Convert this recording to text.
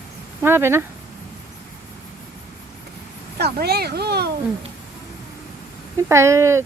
Nqa los pem no. Pais.